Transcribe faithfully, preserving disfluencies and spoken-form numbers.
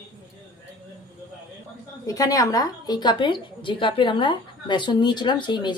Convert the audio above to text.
এখানে আমরা এই কাপের, যে কাপের আমরা বেসন নিয়েছিলাম সেই।